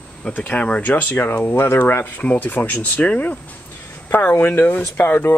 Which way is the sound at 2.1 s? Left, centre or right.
Left.